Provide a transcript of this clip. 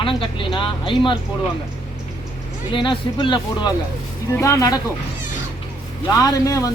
பணம் கட்டலைன்னா ஐ மார்க் போடுவாங்க, இல்லைன்னா சிபிலில் போடுவாங்க. இதுதான் நடக்கும். யாருமே வந்து.